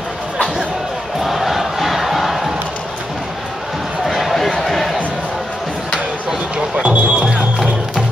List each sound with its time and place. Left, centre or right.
1.2 s battle cry: centre
4.0 s run: centre
6.8 s music: right